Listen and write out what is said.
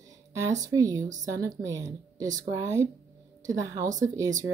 As for you, son of man, describe to the house of Israel.